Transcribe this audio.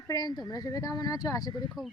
Friend, তোমরা সবাই কেমন আছো? আশা করি খুব।